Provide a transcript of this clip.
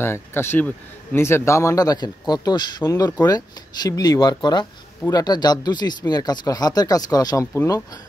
হ্যাঁ, কাশি নিচের দামানটা দেখেন কত সুন্দর করে শিবলি ওয়ার্ক করা, পুরাটা জাদ্দুসি স্প্রিংয়ের কাজ করা, হাতের কাজ করা সম্পূর্ণ।